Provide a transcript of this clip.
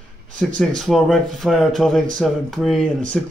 6x4 rectifier, 12x7 pre, and a 6